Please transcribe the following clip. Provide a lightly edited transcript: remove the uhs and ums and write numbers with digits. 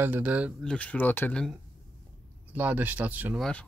De lüks bir otelin Ladestation'u var.